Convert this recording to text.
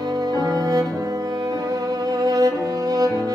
(no speech)